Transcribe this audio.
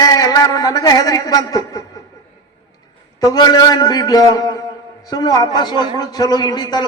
ಎಲ್ಲಾರು ನನಗ ಹೆದರಿಕೆ ಬಂತು, ತಗೊಳ್ಳೋ ಏನ್ ಬಿಡ್ಲೋ, ಸುಮ್ಮನೆ ವಾಪಸ್ ಹೋಗ್ಬಿಡು ಚಲೋ. ಇಂಡಿ ತಾಲೂಕು.